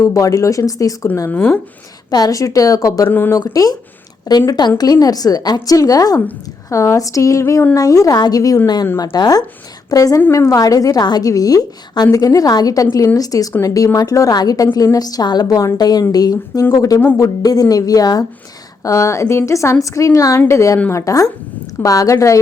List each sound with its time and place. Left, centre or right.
0.0 s a woman's voice: left
1.3 s speech: centre
2.0 s a woman's voice: left
3.1 s speech: left
3.3 s a woman's voice: left
18.8 s a woman's voice: left